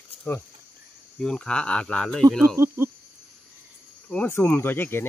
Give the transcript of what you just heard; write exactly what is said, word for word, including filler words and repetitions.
ยืนขาอาดหลานเลยพี่น้อง โอ้มันซุ่มตัวเจ๊เกศ